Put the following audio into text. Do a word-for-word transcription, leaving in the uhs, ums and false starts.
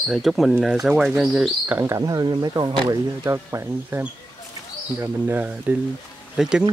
Để chút mình sẽ quay cái cận cảnh hơn mấy con hậu bị cho các bạn xem. Giờ mình đi lấy trứng.